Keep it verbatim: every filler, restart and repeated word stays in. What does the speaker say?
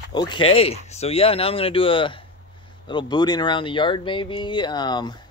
Okay, so yeah, now I'm gonna do a little booting around the yard maybe. Um,